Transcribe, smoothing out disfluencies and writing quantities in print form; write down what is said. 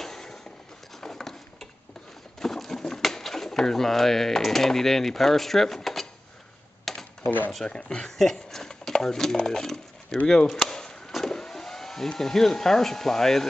Here's my handy dandy PowerStrip. Hold on a second. Hard to do this. Here we go. You can hear the power supply.